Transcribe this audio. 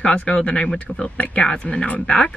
Costco, then I went to go fill up that gas, and then now I'm back.